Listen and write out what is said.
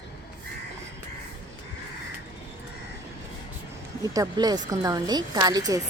ఈ టబ్లో వేసుకుందామండి ఖాళీ చేసి.